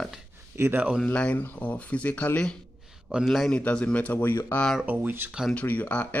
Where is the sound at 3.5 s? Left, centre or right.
Centre.